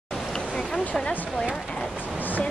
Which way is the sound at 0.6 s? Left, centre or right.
Centre.